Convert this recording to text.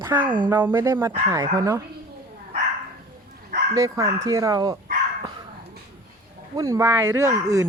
พังเราไม่ได้มาถ่ายเขาเนาะ ด้วยความที่เรา วุ่นวายเรื่องอื่น